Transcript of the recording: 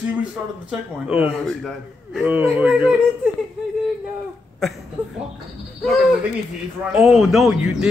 She restarted the checkpoint. Oh, No, she died. Oh my god. I didn't know. What the fuck? Look at the thing if you run. Oh no, you did.